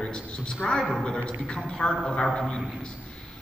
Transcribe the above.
It's subscribe or whether it's become part of our communities.